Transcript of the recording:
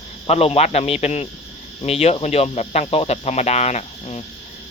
พัดลมวัดนะมีเยอะคุณโยมแบบตั้งโต๊ะแต่ธรรมดาน่ะ